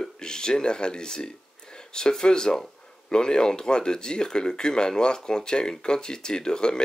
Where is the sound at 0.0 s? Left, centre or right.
Centre.